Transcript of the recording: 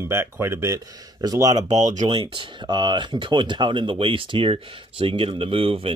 Back quite a bit. There's a lot of ball joint going down in the waist here, so you can get them to move.